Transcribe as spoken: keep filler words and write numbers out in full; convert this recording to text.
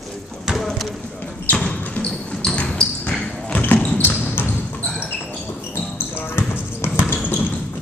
Sorry.